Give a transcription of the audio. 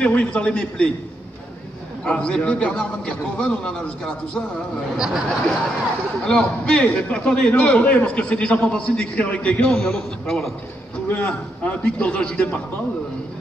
Oui, vous allez m'épeler. Ah, vous appelez Bernard Van Kerkhoven, on en a jusqu'à la Toussaint. Hein. Alors, B. Attendez, non, attendez, parce que c'est déjà pas facile d'écrire avec des gants, mais alors, ben voilà. Trouver un bic dans un gilet pare-balles.